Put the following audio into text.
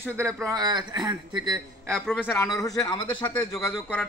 বিশ্ববিদ্যালয় থেকে প্রফেসর আনোয়ার হোসেন আমাদের সাথে যোগাযোগ করার।